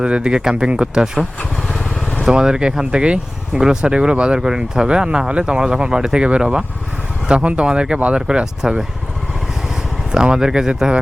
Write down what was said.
এদিকে ক্যাম্পিং করতে আসো, তোমাদেরকে এখান থেকেই গ্রোসারিগুলো বাজার করে নিতে হবে। আর না হলে তোমরা যখন বাড়ি থেকে বেরোবা তখন তোমাদেরকে বাজার করে আসতে হবে। তো আমাদেরকে যেতে হবে।